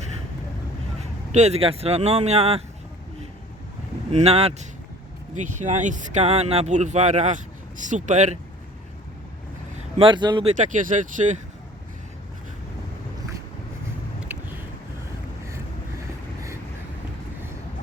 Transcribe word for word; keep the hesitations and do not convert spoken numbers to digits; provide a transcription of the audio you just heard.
Tu jest gastronomia nadwiślańska na bulwarach. Super. Bardzo lubię takie rzeczy.